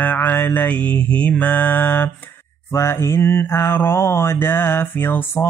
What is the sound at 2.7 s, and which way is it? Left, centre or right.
Mantra, left.